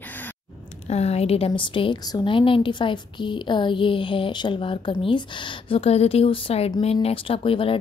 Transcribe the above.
I did a mistake. So 995 की ये है शलवार कमीज़। सो कर देती हूँ साइड में। नेक्स्ट आपको ये वाला।